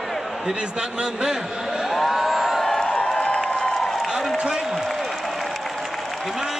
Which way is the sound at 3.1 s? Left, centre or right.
Centre.